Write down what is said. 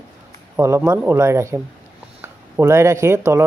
অলপমান ওলাই ৰাখিম। ওলাই ৰাখি তলৰ।